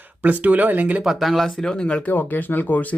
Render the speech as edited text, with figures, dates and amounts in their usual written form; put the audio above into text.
Plus ടുവിലോ അല്ലെങ്കിൽ 10-ാം ക്ലാസ്സിലോ നിങ്ങൾക്ക് വൊക്കേഷണൽ കോഴ്സ്.